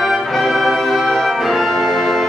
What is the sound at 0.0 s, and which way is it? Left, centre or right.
Music, centre.